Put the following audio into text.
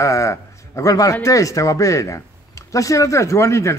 A quel Martesta, va bene. La sera della Giovannina.